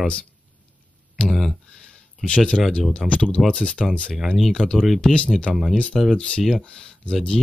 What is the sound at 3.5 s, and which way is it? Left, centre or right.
Speech, left.